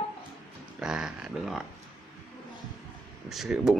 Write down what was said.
À đúng rồi. Bụng.